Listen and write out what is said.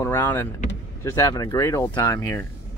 Around and just having a great old time here.